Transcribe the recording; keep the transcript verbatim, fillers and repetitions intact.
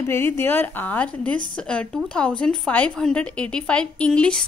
Library there are this uh, two thousand five hundred eighty-five English.